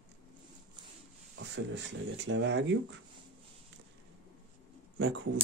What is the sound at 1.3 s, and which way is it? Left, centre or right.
Speech, right.